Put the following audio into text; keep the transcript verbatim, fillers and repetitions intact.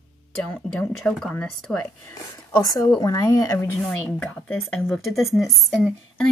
Don't, don't choke on this toy. Also, when I originally got this, I looked at this and it's, and, and